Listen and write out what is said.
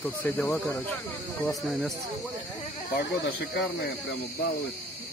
Тут все дела, короче. Классное место. Погода шикарная, прямо балует.